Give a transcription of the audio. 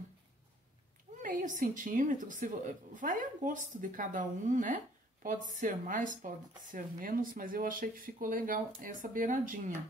Um meio centímetro, vai a gosto de cada um, né? Pode ser mais, pode ser menos, mas eu achei que ficou legal essa beiradinha.